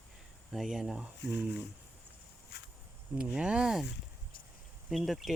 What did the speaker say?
Ayan oh. Ayan. Nindot kay.